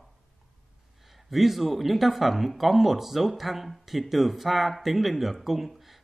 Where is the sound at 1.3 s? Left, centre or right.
Centre.